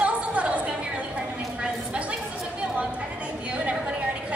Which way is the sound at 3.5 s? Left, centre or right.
Right.